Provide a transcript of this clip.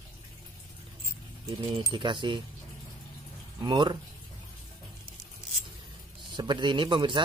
Ini dikasih mur seperti ini pemirsa.